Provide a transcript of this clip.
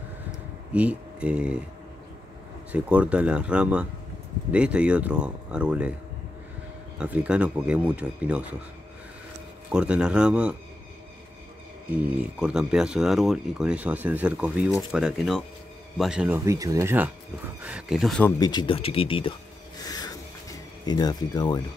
Y se cortan las ramas de este y otros árboles africanos porque hay muchos espinosos. Cortan la rama y cortan pedazos de árbol y con eso hacen cercos vivos para que no vayan los bichos de allá, que no son bichitos chiquititos en África. Bueno.